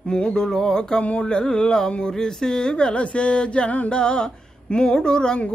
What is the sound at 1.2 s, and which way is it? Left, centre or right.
Speech, left.